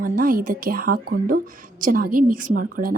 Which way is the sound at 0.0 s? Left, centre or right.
Right.